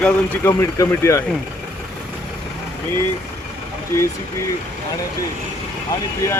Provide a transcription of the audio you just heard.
जणांची कमिटी आहे. मी आमचे ACP ठाण्याचे आणि PI.